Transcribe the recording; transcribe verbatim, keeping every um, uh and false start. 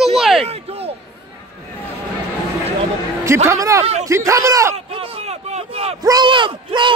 The leg. Keep coming up. Keep coming up. Throw him. Throw